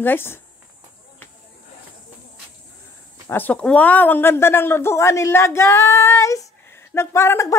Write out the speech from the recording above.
Guys. Pasok. Wow, ang ganda ng lutuan nila, guys. Parang.